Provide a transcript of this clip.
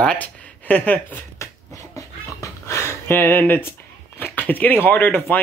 That. And it's getting harder to find.